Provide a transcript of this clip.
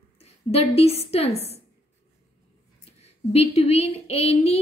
The distance between any